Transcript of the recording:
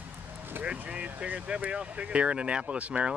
Here in Annapolis, Maryland.